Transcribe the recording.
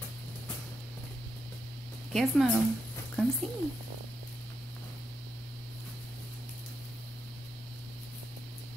Gizmo, come see.